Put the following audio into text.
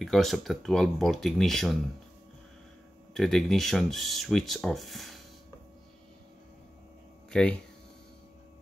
Because of the 12 volt ignition. The ignition switch off. Okay.